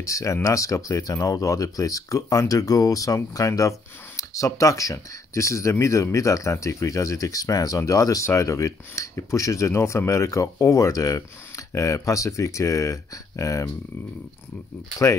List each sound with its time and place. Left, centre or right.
0.0 s speech: left